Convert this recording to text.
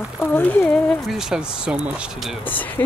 Oh yeah. We just have so much to do.